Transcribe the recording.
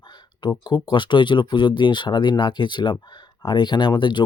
তো খুব কষ্ট হয়েছিল পুজোর দিন, সারাদিন না খেয়েছিলাম। আর এখানে আমাদের।